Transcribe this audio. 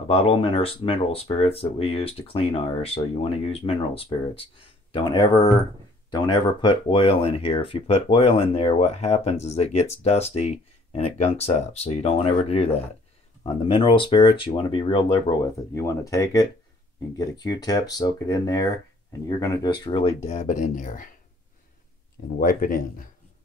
A bottle of mineral spirits that we use to clean ours, so you want to use mineral spirits. Don't ever put oil in here. If you put oil in there, what happens is it gets dusty and it gunks up, so you don't want ever to do that. On the mineral spirits, you want to be real liberal with it. You want to take it, you can get a Q-tip, soak it in there, and you're going to just really dab it in there and wipe it in.